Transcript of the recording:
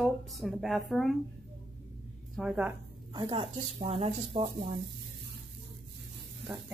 Soaps in the bathroom. So I got just one. I just bought one. Got